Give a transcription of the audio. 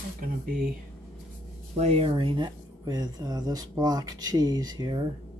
I'm going to be layering it with this block cheese here.